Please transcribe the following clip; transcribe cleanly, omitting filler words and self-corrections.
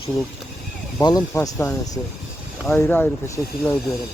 Balım Pastanesi. Ayrı ayrı teşekkürler ediyorum.